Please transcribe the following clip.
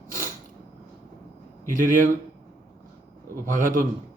इलेरियन भागातून.